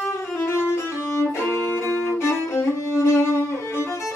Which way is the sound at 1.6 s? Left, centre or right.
Left.